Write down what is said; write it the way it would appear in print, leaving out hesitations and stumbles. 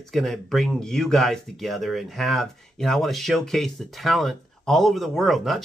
It's going to bring you guys together and have, you know, I want to showcase the talent all over the world, not